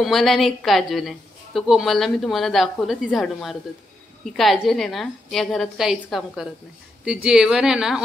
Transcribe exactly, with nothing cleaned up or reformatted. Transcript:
कोमल आणि एक काजल आहे. तो कोमलला मी तुम्हाला दाखवलं, ती झाडू मारत होती. ही काजल आहे ना, या घरात काहीच काम करत नाही. ते जेवण आहे ना.